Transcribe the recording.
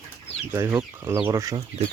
যাই হোক, আল্লাহ ভরসা। দেখি।